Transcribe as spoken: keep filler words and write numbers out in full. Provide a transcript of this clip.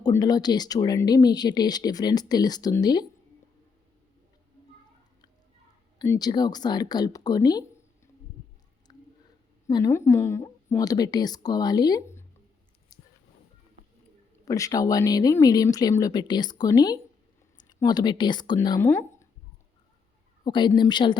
కుండలో చేసి చూడండి, మీకే టేస్ట్ డిఫరెన్స్ తెలుస్తుంది. మంచిగా ఒకసారి కలుపుకొని మనం మూత పెట్టేసుకోవాలి. ఇప్పుడు స్టవ్ అనేది మీడియం ఫ్లేమ్లో పెట్టేసుకొని మూత పెట్టేసుకుందాము. ఒక ఐదు నిమిషాల.